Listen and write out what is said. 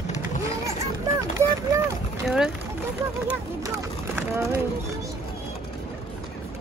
Un blanc, deux blancs. Deux blancs, regarde, les blancs. Ah oui.